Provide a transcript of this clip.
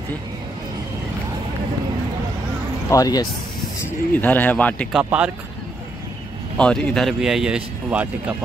और ये इधर है वाटिका पार्क और इधर भी है ये वाटिका।